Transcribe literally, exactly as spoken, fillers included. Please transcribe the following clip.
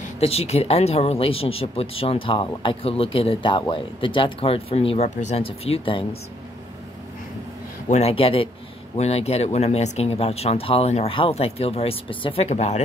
That she could end her relationship with Chantal. I could look at it that way. The Death card for me represents a few things. When I get it, when I get it, when I'm asking about Chantal and her health, I feel very specific about it.